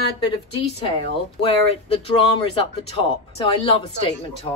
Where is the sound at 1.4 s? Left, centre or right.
Left.